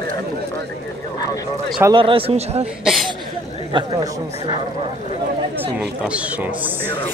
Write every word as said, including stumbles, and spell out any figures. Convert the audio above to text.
شحال الرئيس وين شحال؟ ثمنطاش ونص.